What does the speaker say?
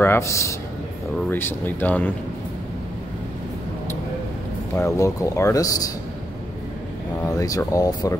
Photographs that were recently done by a local artist. These are all photographs.